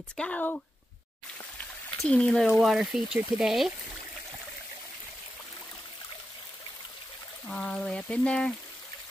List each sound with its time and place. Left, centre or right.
0.2 s speech: centre
2.0 s speech: centre
2.6 s speech: centre
7.4 s speech: centre